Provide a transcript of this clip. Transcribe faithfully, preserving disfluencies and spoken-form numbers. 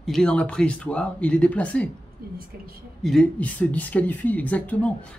Il est dans la préhistoire, il est déplacé. Il est disqualifié. Il est, il se disqualifie, exactement.